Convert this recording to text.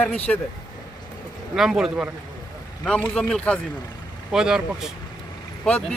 निषेध है। नाम बोलो तुम्हारा। नाम मुजम्मिल काजी मेरा। पद और पक्ष? पद भी।